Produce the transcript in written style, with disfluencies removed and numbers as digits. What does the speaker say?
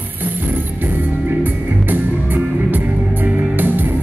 (no speech)